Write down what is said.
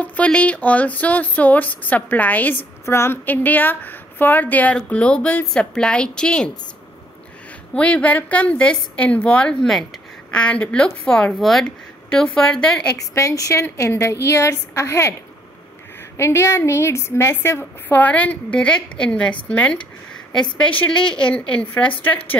Hopefully also source supplies from India for their global supply chains. We welcome this involvement and look forward to further expansion in the years ahead. India needs massive foreign direct investment, especially in infrastructure.